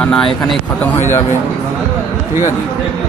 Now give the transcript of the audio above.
না এখানেই খতম হয়ে যাবে, ঠিক আছে।